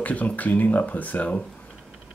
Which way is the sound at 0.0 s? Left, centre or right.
Left.